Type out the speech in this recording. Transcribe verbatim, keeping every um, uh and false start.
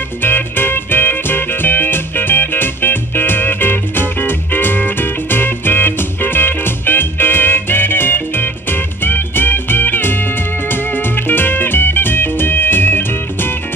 (no speech)